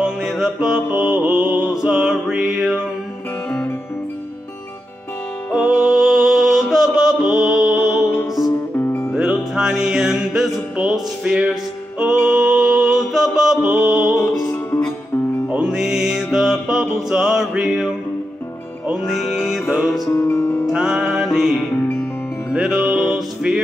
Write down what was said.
Only the bubbles are real. Oh, the bubbles, little tiny invisible spheres. Oh, the bubbles, only the bubbles are real. Only those tiny little spheres.